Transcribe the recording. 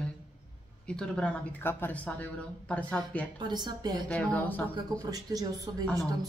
Je to dobrá nabídka, 50 euro, 55. euro 55, no, tak jako pro 4 osoby, když tam.